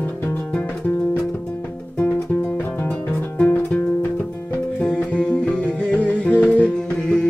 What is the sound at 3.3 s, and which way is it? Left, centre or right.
Music, centre.